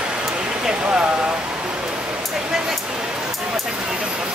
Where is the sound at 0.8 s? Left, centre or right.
Right.